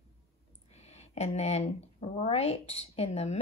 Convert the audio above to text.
And then right in the